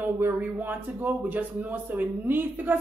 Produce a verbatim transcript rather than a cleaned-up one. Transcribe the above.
Where we want to go. We just know so we need to go.